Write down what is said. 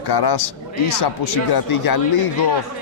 Καράς ίσα που συγκρατεί για λίγο.